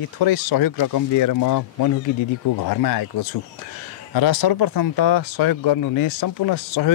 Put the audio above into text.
थोरै सहयोग रकम लिएर म मनहुकी दिदीको घरमा आएको छु र सर्वप्रथम त सहयोग गर्नुहुने सम्पूर्ण सहयोग।